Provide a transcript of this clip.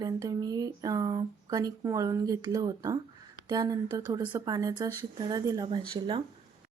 मी कणिक मळून घेतलं होतं. त्यानंतर थोडंसं पाण्याचा शितोडा दिला भाजीला.